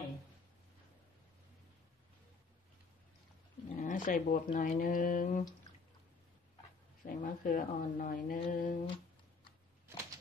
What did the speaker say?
นะ ใส่บวบหน่อยนึง ใส่มะเขืออ่อนหน่อยนึง